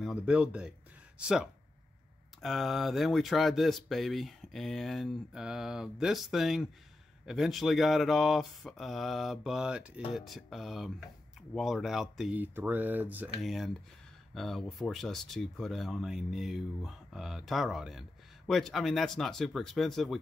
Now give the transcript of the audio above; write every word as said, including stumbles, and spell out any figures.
On the build date. So uh, then we tried this baby, and uh, this thing eventually got it off, uh, but it um, wallered out the threads and uh, will force us to put on a new uh, tie rod end, which, I mean, that's not super expensive. We